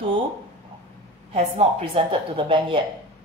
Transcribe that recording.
2 has not presented to the bank yet.